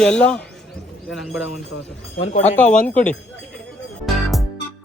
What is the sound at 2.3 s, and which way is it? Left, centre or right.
Speech, left.